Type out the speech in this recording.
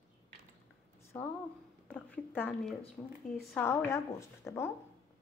Só pra fritar mesmo. E sal é a gosto, tá bom?